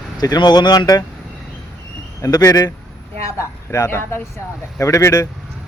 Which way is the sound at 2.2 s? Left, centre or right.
Left.